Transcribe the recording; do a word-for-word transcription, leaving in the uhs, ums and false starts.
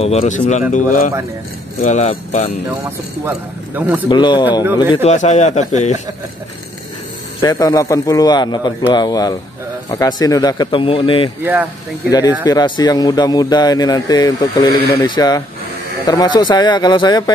Baru sembilan puluh dua, ya. dua puluh delapan. Udah mau masuk tua lah. Udah mau masuk belum, belum lebih tua saya tapi. Saya tahun delapan puluhan, delapan puluh awal. Uh. Makasih nih udah ketemu nih. Iya, thank you. Jadi ya. Inspirasi yang muda-muda ini nanti untuk keliling Indonesia. Termasuk saya, kalau saya